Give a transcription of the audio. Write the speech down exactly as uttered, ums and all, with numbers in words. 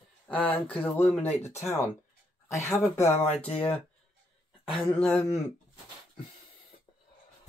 and could illuminate the town. I have a better idea, and um,